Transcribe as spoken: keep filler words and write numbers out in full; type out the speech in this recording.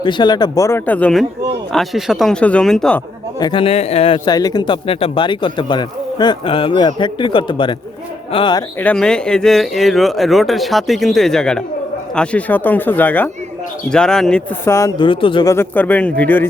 বিশাল একটা বড় একটা জমিন, আশি শতাংশ জমিন। তো এখানে আহ, চাইলে কিন্তু আপনি একটা বাড়ি করতে পারেন, হ্যাঁ, ফ্যাক্টরি করতে পারেন। আর এটা মেয়ে এই যে এই রো- রোডের সাথেই কিন্তু এই জায়গাটা, আশি শতাংশ জায়গা। যারা নিতে চান দ্রুত যোগাযোগ করবেন। ভিডিওর।